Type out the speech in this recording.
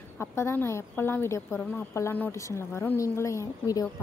அப்போ தான் நான் எப்போல்லாம் வீடியோ போடுறேனோ அப்போல்லாம் நோட்டிஃபிகேஷனில் வரும். நீங்களும் என் வீடியோ.